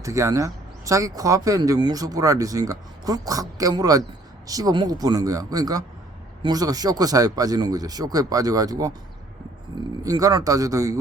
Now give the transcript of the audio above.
어떻게 하냐? 자기 코앞에 이제 물소 불알이 있으니까 그걸 콱 깨물어 씹어 먹어 보는 거야. 그러니까 물소가 쇼크 사이에 빠지는 거죠. 쇼크에 빠져가지고 인간을 따져도.